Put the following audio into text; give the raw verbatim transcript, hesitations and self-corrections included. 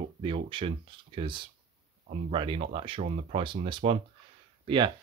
the auction, because I'm really not that sure on the price on this one. But yeah,